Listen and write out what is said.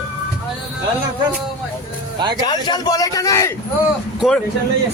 चल चल, बोलायचं नाही. कोण?